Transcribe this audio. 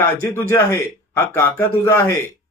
आजी तुझी आहे, हा काका तुझा आहे.